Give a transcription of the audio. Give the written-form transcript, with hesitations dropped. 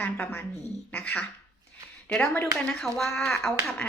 การประมาณนี้นะคะ เดี๋ยวเรามาดูกันนะคะว่า outcome.